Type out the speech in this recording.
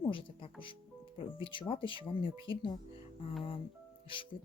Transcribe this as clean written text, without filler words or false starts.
Можете також відчувати, що вам необхідно швидко.